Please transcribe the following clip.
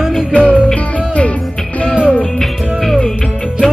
Johnny, go, go, go, go.